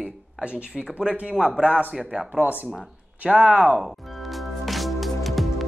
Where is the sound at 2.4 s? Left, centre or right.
Right.